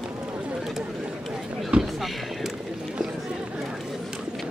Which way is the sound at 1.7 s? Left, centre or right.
Right.